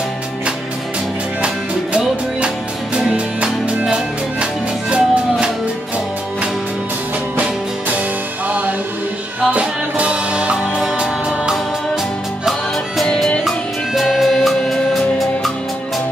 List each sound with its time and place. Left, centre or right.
2.0 s music: right
8.5 s music: right
13.4 s music: centre